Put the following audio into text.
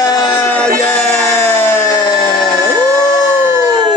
Yeah.